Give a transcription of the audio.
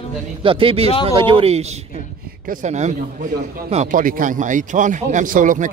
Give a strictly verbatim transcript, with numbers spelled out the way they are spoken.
De a Tibi is, meg a Gyuri is. Köszönöm. Na, a palikánk már itt van, nem szólok neki.